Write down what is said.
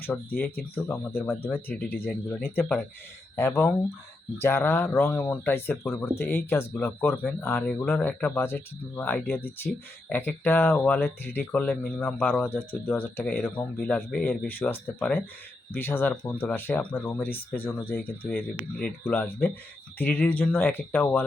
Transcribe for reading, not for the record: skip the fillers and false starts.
দিয়ে কিন্তু আমাদের মাধ্যমে 3D ডিজাইনগুলো নিতে পারেন। এবং যারা রং এবং টাইলসের পরিবর্তে এই কাজগুলো করবেন, আর এগুলোর একটা বাজেট আইডিয়া দিচ্ছি, এক একটা ওয়ালে 3D করলে মিনিমাম 12,000 14,000 টাকা এরকম বিল আসবে, এর বেশিও আসতে পারে, 20,000 পর্যন্ত আসে। আপনার রুমের স্পেস অনুযায়ী কিন্তু এর রেটগুলো আসবে। 3Dর জন্য এক একটা ওয়াল।